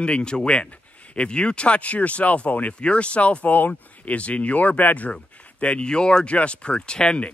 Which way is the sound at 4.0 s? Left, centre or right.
Left.